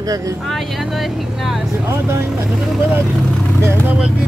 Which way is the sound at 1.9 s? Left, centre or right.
Right.